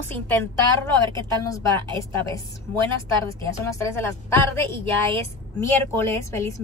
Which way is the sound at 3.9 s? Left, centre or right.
Centre.